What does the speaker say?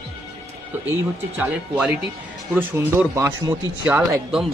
তো এই হচ্ছে চালের কোয়ালিটি, পুরো সুন্দর বাসমতি চাল, একদম।